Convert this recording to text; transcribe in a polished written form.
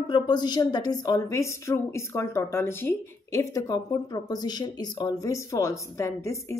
Proposition that is always true is called tautology. If the compound proposition is always false, then this is